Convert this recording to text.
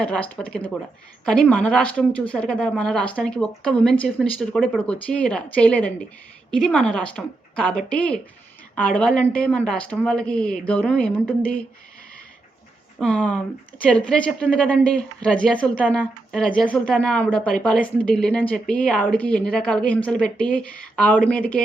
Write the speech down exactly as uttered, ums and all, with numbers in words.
రాష్ట్రపతి కింద కూడా. కానీ మన రాష్ట్రం చూసారు కదా, మన రాష్ట్రానికి ఒక్క women chief minister కూడా ఇప్పటికొచ్చి చేయలేదండి. ఇది మన రాష్ట్రం కాబట్టి ఆడవాళ్ళంటే మన రాష్ట్రం వాళ్ళకి గౌరవం ఏముంటుంది? చరిత్రే చెప్తుంది కదండి. రజియా సుల్తానా రజియా సుల్తానా ఆవిడ పరిపాలిస్తుంది ఢిల్లీని అని చెప్పి ఆవిడకి ఎన్ని రకాలుగా హింసలు పెట్టి ఆవిడ మీదకే.